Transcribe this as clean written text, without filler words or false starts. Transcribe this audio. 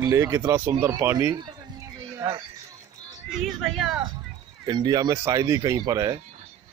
Lake, इतना सुंदर पानी प्लीज भैया। इंडिया में शायद ही कहीं पर है।